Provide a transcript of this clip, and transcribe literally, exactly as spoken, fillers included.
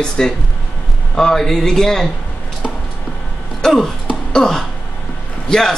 Missed it. Oh, I did it again. Ugh, ugh. Yes.